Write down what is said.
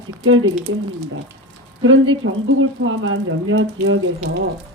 직결되기 때문입니다. 그런데 경북을 포함한 몇몇 지역에서